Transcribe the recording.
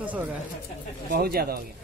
बहुत ज्यादा हो गया।